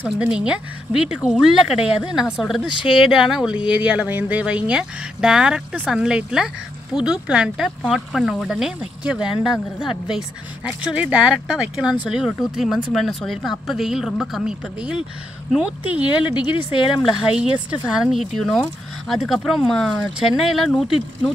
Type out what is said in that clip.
வந்து நீங்கள் வீட்டுக்கு உள்ளே கிடையாது, நான் சொல்கிறது ஷேடான ஒரு ஏரியாவில் வந்து வைங்க. டேரக்ட் சன்லைட்டில் புது பிளான்ட்டை பாட் பண்ண உடனே வைக்க வேண்டாங்கிறது அட்வைஸ். ஆக்சுவலி டேரெக்டாக வைக்கலாம்னு சொல்லி ஒரு 2-3 மந்த்ஸ் முன்னாடி நான் சொல்லியிருப்பேன். அப்போ வெயில் ரொம்ப கம்மி. இப்போ வெயில் 107 degree சேலமில் highest Fahrenheit you know. அதுக்கப்புறம் சென்னையில் நூற்றி